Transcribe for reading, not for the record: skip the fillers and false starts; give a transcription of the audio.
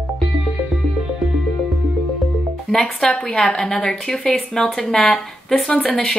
Next up, we have another Too Faced Melted Matte. This one's in the shade